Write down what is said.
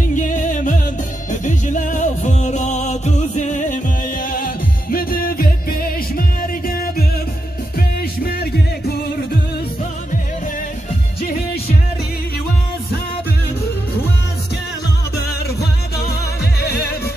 Rengê min Dicle û Firat û Zême ye. Min divê pêşmerge bim, pêşmergê Kurdistanê. Cihê şerî wez hebin, wez kela berxwedanê.